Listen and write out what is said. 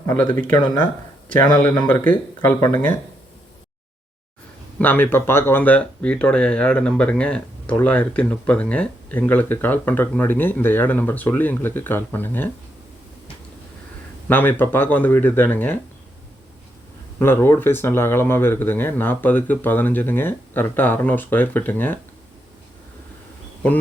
அல்லது விற்கணுன்னா சேனல் நம்பருக்கு கால் பண்ணுங்கள். நாம் இப்போ பார்க்க வந்த வீட்டோடைய ஏடு நம்பருங்க 930ங்க. எங்களுக்கு கால் பண்ணுறதுக்கு முன்னாடிங்க இந்த ஏடு நம்பரை சொல்லி எங்களுக்கு கால் பண்ணுங்கள். நாம் இப்போ பார்க்க வந்த வீடு தானுங்க. நல்லா ரோடு ஃபேஸ் நல்லா அகலமாகவே இருக்குதுங்க. 40க்கு 15ங்க. கரெக்டாக 600 ஸ்கொயர் ஃபீட்டுங்க.